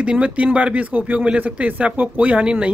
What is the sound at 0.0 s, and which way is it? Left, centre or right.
Speech, right.